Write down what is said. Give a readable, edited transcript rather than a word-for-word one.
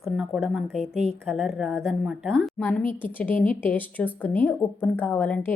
కూడా మనకైతే ఈ కలర్ రాదనమాట. మనం ఈ కిచడీని టేస్ట్ చూసుకుని ఉప్పుని కావాలంటే.